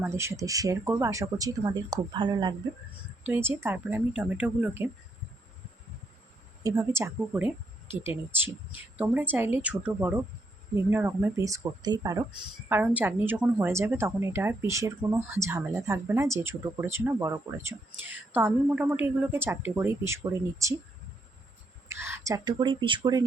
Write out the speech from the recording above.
তোমাদের সাথে শেয়ার করবো। আশা করছি তোমাদের খুব ভালো লাগবে। তো এই যে তারপরে আমি টমেটোগুলোকে এভাবে চাকু করে কেটে নিচ্ছি। তোমরা চাইলে ছোট বড় বিভিন্ন রকমের পিস করতেই পারো, কারণ চাটনি যখন হয়ে যাবে তখন এটা আর পিসের কোনো ঝামেলা থাকবে না যে ছোটো করেছো না বড় করেছো। তো আমি মোটামুটি এগুলোকে চারটে করেই পিস করে নিচ্ছি, চারটে করেই পিস করে।